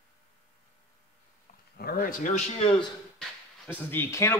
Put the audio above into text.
All right, so here she is. This is the